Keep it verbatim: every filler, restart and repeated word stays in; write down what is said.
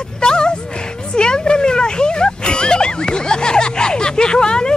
Todos siempre me imagino que, que Juan.